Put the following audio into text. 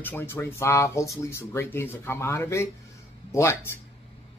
2025. Hopefully some great things will come out of it. But